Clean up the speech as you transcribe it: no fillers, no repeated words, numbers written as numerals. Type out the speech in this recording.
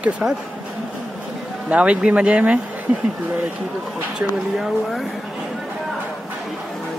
के साथ। नाविक भी मजे में। लड़की को खोपचे में लिया हुआ है।